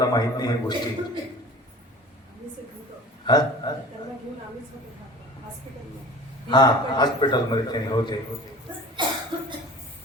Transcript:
माहित नाही हे गोष्टी. हा. त्यांना घेऊन आम्हीच होतो हॉस्पिटलमध्ये. हा, हॉस्पिटलमध्ये त्यांनी होते.